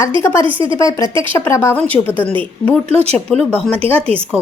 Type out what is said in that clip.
ఆర్థిక పరిస్థితిపై ప్రత్యక్ష ప్రభావం చూపుతుంది. బూట్లు, చెప్పులు బహుమతిగా తీసుకో.